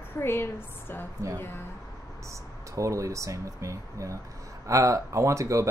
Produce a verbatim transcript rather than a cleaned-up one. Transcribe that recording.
Creative stuff. Yeah. Yeah. It's totally the same with me. Yeah. Uh, I want to go back.